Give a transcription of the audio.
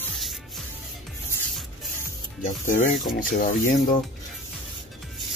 Ya usted ve cómo se va viendo.